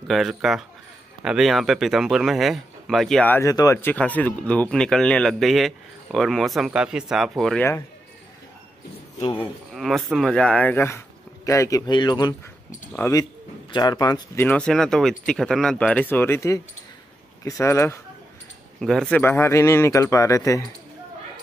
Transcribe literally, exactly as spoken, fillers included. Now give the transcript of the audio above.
घर का। अभी यहाँ पे पीतमपुर में है। बाकी आज है तो अच्छी खासी धूप निकलने लग गई है और मौसम काफ़ी साफ़ हो रहा है, तो मस्त मज़ा आएगा। क्या है कि भाई लोगों अभी चार पाँच दिनों से ना तो इतनी खतरनाक बारिश हो रही थी कि साला घर से बाहर ही नहीं निकल पा रहे थे।